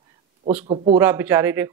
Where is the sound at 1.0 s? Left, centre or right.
Centre.